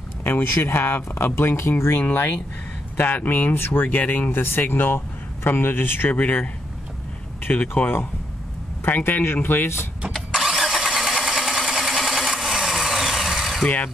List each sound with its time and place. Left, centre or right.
0.2 s speech: left
3.5 s speech: left
4.0 s speech: left
4.3 s speech: left
6.1 s speech: left
7.7 s speech: left
10.1 s engine starting: centre